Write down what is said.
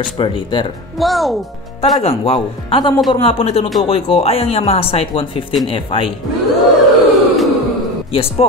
Per liter. Wow! Talagang wow! At ang motor nga po na tinutukoy ko ay ang Yamaha Sight 115 Fi. Yes po,